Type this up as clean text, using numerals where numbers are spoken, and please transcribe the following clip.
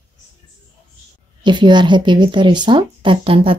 If you are happy with the result, tap done button.